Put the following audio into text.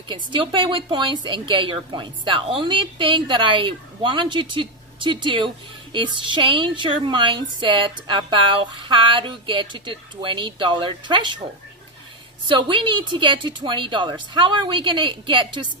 Can still pay with points and get your points. The only thing that I want you to do is change your mindset about how to get to the $20 threshold. So we need to get to $20. How are we going to get to